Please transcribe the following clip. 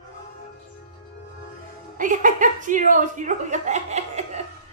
哎呀呀，she roll your hair.